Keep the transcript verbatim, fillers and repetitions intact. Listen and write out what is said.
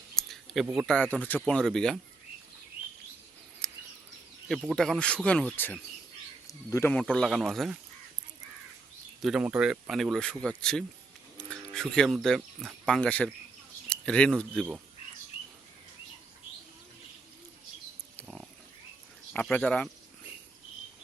এই পুকুরটা আয়তন হচ্ছে পনেরো বিঘা। এই পুকুরটা এখন শুকানো হচ্ছে, দুইটা মোটর লাগানো আছে, দুইটা মোটরে পানিগুলো শুকাচ্ছি। শুকিয়ে মধ্যে পাঙ্গাসের রেণু দিব। তো আপনারা যারা